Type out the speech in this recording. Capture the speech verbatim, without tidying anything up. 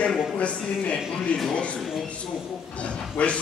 Ngokwesine umlindo wosuku wobusuku.